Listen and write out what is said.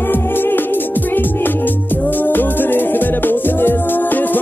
Move to this, you better move to this. This.